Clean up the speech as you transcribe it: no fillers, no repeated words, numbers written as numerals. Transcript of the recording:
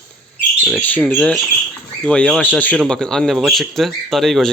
Evet, şimdi de yuvayı yavaşça açıyorum. Bakın anne baba çıktı. Darıyı görecek.